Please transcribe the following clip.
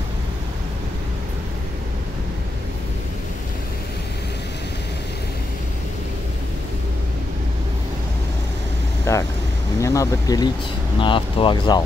Так, мне надо пилить на автовокзал.